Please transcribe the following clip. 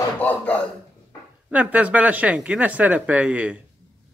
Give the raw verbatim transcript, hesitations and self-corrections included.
Nem tesz bele senki, ne szerepeljél!